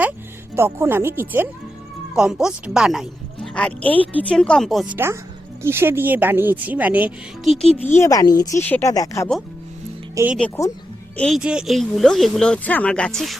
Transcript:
তখন আমি kitchen compost বানাই। আর এই কিচেন কম্পোস্টটা কিসে দিয়ে বানিয়েছি, মানে কি কি দিয়ে বানিয়েছি সেটা দেখাবো। এই দেখুন, এই যে এগুলো হচ্ছে আমার গাছের।